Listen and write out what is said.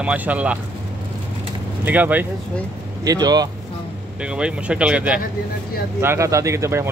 माशाअल्लाह। निकाल भाई ये जो देखो भाई मुशक्कल कहते हैं, ताकत आती कहते भाई।